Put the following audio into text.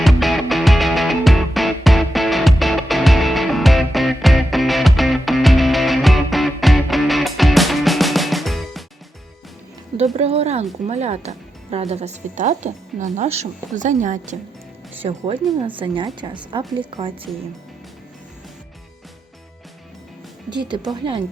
Доброго ранку, малята! Рада вас вітати на нашому занятті. Сьогодні у нас заняття з аплікації. Діти, погляньте.